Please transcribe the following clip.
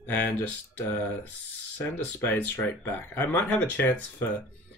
And just send a spade straight back. I might have a chance for